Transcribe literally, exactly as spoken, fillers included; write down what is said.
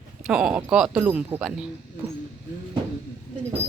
เอาออกเกาะตะหลุมผู้บัดนี้